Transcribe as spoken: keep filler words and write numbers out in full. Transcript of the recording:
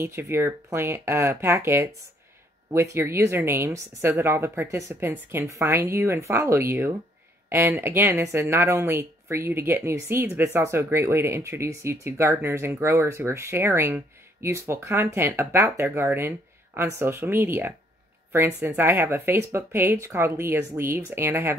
Each of your plant uh, packets with your usernames so that all the participants can find you and follow you. And again, it's a not only for you to get new seeds, but it's also a great way to introduce you to gardeners and growers who are sharing useful content about their garden on social media. For instance, I have a Facebook page called Leah's Leaves, and I have